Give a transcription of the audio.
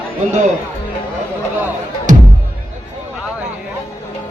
ಒಂದು.